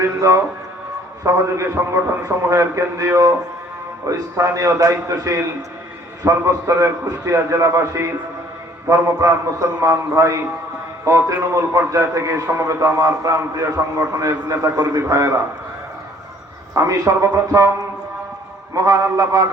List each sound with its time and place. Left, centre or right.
0.2 s a man's voice: right
16.7 s speech: right
18.7 s speech: right